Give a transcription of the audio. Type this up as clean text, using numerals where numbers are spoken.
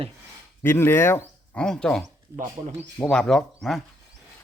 บินแล้ว เอ้าเจ้า บาปบ่ล่ะ บ่บาปดอกมา